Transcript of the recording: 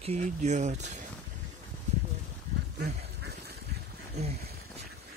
Едят.